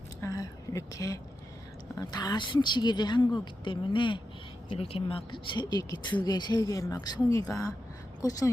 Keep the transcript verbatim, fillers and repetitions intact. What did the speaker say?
아, 이렇게 다 순치기를 한 거기 때문에 이렇게 막 세, 이렇게 두 개, 세 개 막 송이가 꽃송이.